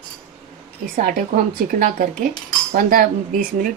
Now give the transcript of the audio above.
इस आटे को हम चिकना करके 15-20 मिनट।